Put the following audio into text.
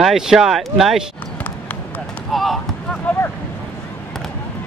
Nice shot. Nice.